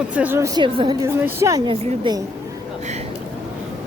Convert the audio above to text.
Це ж вообще взагалі знущання з людей.